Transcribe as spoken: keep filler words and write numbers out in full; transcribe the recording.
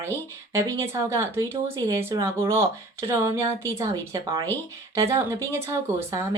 ငပိငချောက်ကသွေးတိုးစေတယ်ဆိုတာကိုတော့တော်တော်များများသိကြပြီဖြစ်ပါတယ်။ဒါကြောင့်ငပိငချောက်ကိုစားမယ်။